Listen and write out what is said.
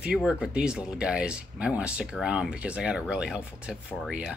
If you work with these little guys, you might want to stick around because I got a really helpful tip for you.